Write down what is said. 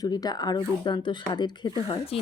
খিচুড়িটা আরও দুর্দান্ত স্বাদের খেতে হয়।